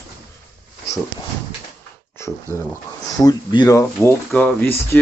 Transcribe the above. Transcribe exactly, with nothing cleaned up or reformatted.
Çöp. Çöplere bak. Full bira, vodka, viski.